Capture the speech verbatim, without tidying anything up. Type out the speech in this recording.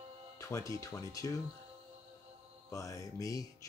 twenty twenty-two by me,